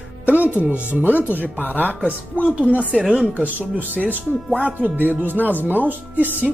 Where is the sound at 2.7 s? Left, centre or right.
Right.